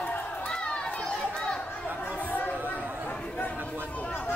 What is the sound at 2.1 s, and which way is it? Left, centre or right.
Chatter, left.